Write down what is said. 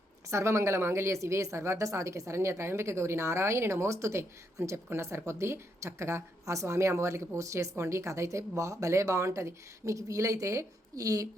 సర్వమంగళ మాంగళ్య శివే సర్వార్థ సాధికే శరణ్య త్రయంబిక గౌరి నారాయణి నమోస్తుతే అని చెప్పుకున్నా సరిపోద్ది. చక్కగా ఆ స్వామి అమ్మవారికి పూజ చేసుకోండి. కథ అయితే భలే బాగుంటుంది. మీకు వీలైతే ఈ